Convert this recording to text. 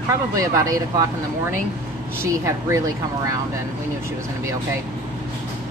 Probably about 8 o'clock in the morning, she had really come around and we knew she was going to be okay.